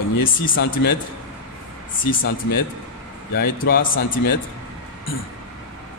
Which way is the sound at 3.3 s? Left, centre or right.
Left.